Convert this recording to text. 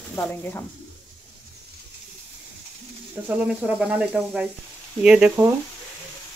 डालेंगे हम। तो चलो मैं थोड़ा बना लेता हूँ गाइस। ये देखो।